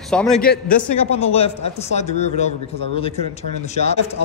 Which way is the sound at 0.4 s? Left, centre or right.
Left.